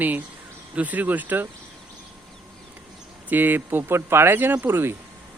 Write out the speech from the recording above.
आणि दुसरी गोष्ट, ते पोपट पाळायचे ना पूर्वी.